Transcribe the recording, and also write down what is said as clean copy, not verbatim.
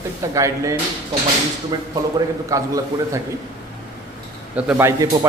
প্রত্যেকটা গাইডলাইন কোম্পানির instrument follow করে কিন্তু কাজগুলো করে থাকি, যাতে বাইকে প্রপার।